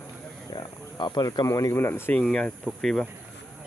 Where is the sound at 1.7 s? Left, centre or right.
Left.